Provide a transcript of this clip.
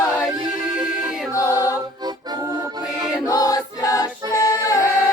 Україно, купино священна.